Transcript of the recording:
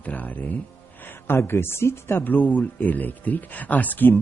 Intrare, a găsit tabloul electric, a schimbat.